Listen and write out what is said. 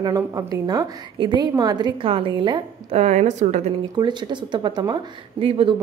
பண்ணணும் அப்படின்னா இதே மாதிரி காலையில் என்ன சொல்கிறது, நீங்கள் குளிச்சுட்டு சுத்தபத்தமாக தீபதூபம்.